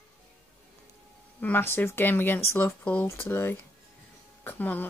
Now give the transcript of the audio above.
Massive game against Liverpool today. Come on,